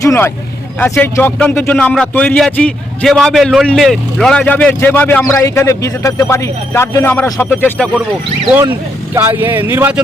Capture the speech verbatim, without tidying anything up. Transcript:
নয়। আর সেই চক্রান্তের জন্য আমরা তৈরি আছি। যেভাবে লড়লে লড়া যাবে, যেভাবে আমরা এখানে বেঁচে থাকতে পারি, তার জন্য আমরা শত চেষ্টা করব। কোন আ, এ, নির্বাচন।